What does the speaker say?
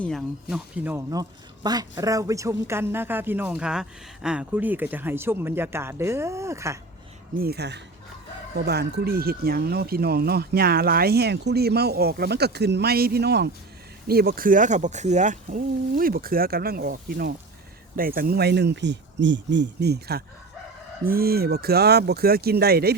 หยังเนาะพี่น้องเนาะไปเราไปชมกันนะคะ พี่น้องคะ คุรี่ก็จะให้ชมบรรยากาศเด้อค่ะ นี่ค่ะ พ่อบ้านคุรี่เฮ็ดหยังเนาะพี่น้องเนาะหญ้าหลายแห้งคุรี่เมาออกแล้วมันก็ขึ้นไหมพี่น้อง นี่บะเขือค่ะบะเขืออุ้ยบะเขือกำลังออกพี่น้อง ได้ตั้งหน่วยหนึ่งพี่นี่นี่นี่ค่ะ นี่บะเขือบะเขือกินได้ได้